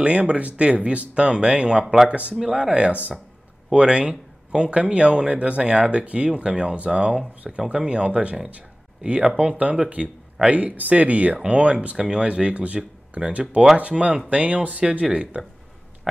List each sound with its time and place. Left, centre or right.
0.0 s speech: right
2.4 s speech: centre
2.7 s speech: right
9.6 s speech: right
12.0 s speech: right